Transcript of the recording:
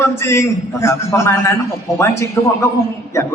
ความจริง นะครับประมาณนั้นผมว่าจริงๆทุกคนก็คงอยาก